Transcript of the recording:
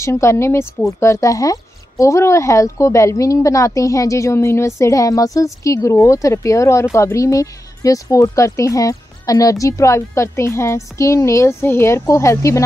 करने में सपोर्ट करता है। ओवरऑल हेल्थ को वेलबीइंग बनाते हैं। ये जो अमीनो एसिड है मसल्स की ग्रोथ, रिपेयर और रिकवरी में जो सपोर्ट करते हैं, एनर्जी प्रोवाइड करते हैं, skin, nails, hair को हेल्थी बना।